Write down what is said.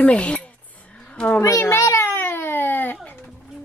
We made it. Oh my God. We made it.